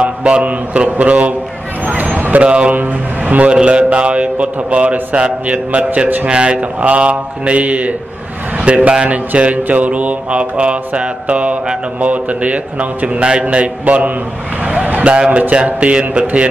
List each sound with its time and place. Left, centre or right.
0.0 s mantra: right
1.9 s a sound: right
2.7 s a man's voice: right
3.5 s mantra: right